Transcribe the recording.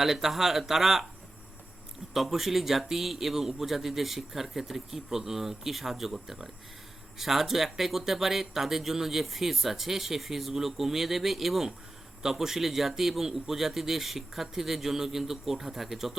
তাহলে তারা তপশিলি জাতি এবং উপজাতিদের শিক্ষার ক্ষেত্রে কি সাহায্য করতে পারে? সাহায্য একটাই করতে পারে, তাদের জন্য যে ফিস আছে সেই ফিসগুলো কমিয়ে দেবে এবং তপশিলি জাতি এবং উপজাতিদের শিক্ষার্থীদের জন্য কিন্তু কোঠা থাকে, যত।